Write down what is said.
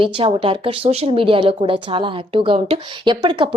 Richa వటార్కర్ social మీడియాలో కూడా చాలా యాక్టివ్ గా ఉంటూ ఎప్పటికప్పుడు